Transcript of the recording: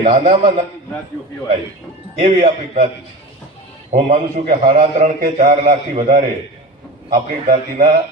નાનામાં નાની જ્ઞાતિઓ કહેવાય એવી આપણી જ્ઞાતિ છે. હું માનું છું કે 3.5 કે 4 લાખથી વધારે આપણી જ્ઞાતિના.